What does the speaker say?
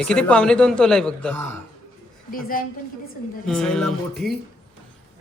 किती? 1.75 तोला आहे फक्त. हा. डिझाईन पण किती सुंदर. दिसायला मोठी.